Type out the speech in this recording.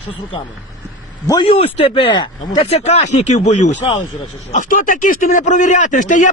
Що з руками? Боюсь тебе! ТЦКшників боюсь. Бухали вчора чи що? А хто такий, що ти мене провірятимеш? Та я